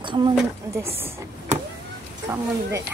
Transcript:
カムンです。カムンで。